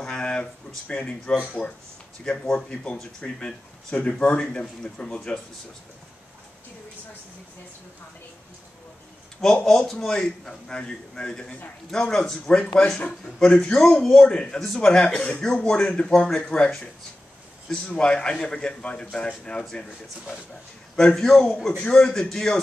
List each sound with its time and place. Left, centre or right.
0.0 s a sound: centre
0.9 s a man's voice: centre
9.4 s a man's voice: centre
21.1 s a man's voice: centre